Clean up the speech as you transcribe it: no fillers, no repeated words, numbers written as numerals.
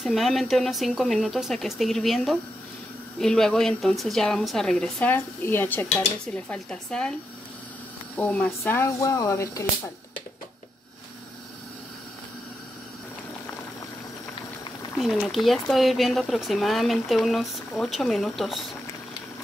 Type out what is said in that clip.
Aproximadamente unos 5 minutos a que esté hirviendo y luego entonces ya vamos a regresar y a checarle si le falta sal o más agua o a ver qué le falta. Miren, aquí ya estoy hirviendo aproximadamente unos 8 minutos.